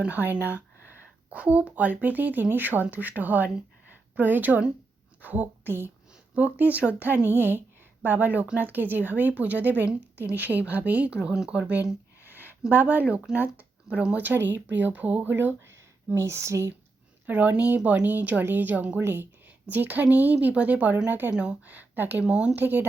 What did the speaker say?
হয় না। খুব অল্পেতেই তিনি সন্তুষ্ট হন। প্রয়োজন ভক্তি। ভক্তি শ্রদ্ধা নিয়ে বাবা লোকনাথকে যেভাবেই পুজো দেবেন তিনি সেইভাবেই গ্রহণ করবেন। বাবা লোকনাথ ব্রহ্মচারীর প্রিয় ভোগ হলো মিশ্রি। রণে বনে জলে জঙ্গলে যেখানেই বিপদে পড়ো না কেন তাকে মন থেকে।